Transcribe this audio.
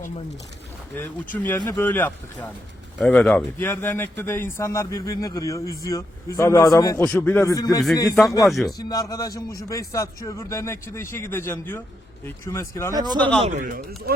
Uçum yerini böyle yaptık yani. Evet abi. Diğer dernekte de insanlar birbirini kırıyor, üzüyor. Tabii adamın kuşu bile bitti, bizimki Üzülmesine izin taklacı. vermiyor. Şimdi arkadaşım kuşu 5 saat uçuyor, öbür dernekçi de işe gideceğim diyor. Kümes kiralıyor, o da kaldırıyor.